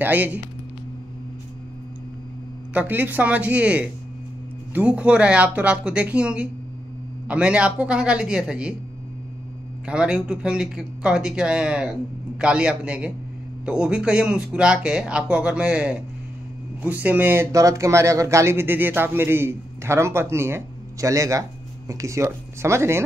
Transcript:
आइए जी, तकलीफ समझिए, दुख हो रहा है। आप तो रात को देखी होंगी। अब मैंने आपको कहाँ गाली दिया था जी कि हमारे यूट्यूब फैमिली कह दी कि गाली आप देंगे, तो वो भी कहिए मुस्कुरा के। आपको अगर मैं गुस्से में दर्द के मारे अगर गाली भी दे दिए तो आप मेरी धर्म पत्नी है, चलेगा। मैं किसी और समझ रहे हैं ना।